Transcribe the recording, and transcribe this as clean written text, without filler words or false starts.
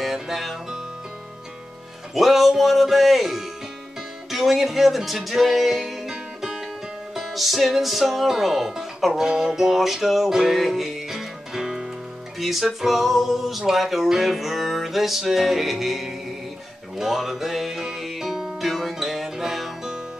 Now? Well, what are they doing in heaven today? Sin and sorrow are all washed away. Peace that flows like a river, they say. And what are they doing there now?